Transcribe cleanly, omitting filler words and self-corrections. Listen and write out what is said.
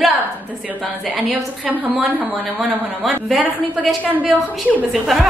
לא אהבתם את הסרטון הזה. אני אוהבת אתכם המון המון המון המון המון, ואנחנו ניפגש כאן ביום חמישי בסרטון הבא.